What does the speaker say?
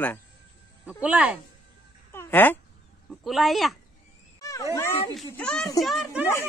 ᱠᱚᱞᱟᱭ᱾ ᱦᱮᱸ? ᱠᱚᱞᱟᱭᱟ᱾